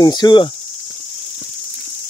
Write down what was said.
Xưa.